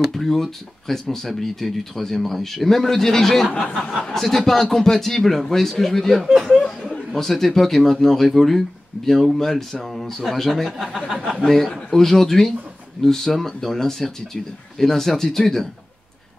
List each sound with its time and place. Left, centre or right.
0.1 s speech: centre
6.6 s chuckle: centre
7.2 s speech: centre
10.9 s speech: centre
11.3 s speech: centre